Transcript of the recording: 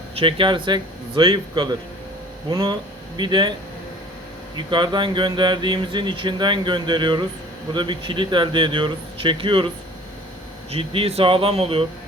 Çekersek zayıf kalır. Bunu bir de yukarıdan gönderdiğimizin içinden gönderiyoruz. Burada bir kilit elde ediyoruz. Çekiyoruz. Ciddi sağlam oluyor.